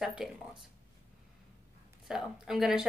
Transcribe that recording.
Stuffed animals. So I'm gonna show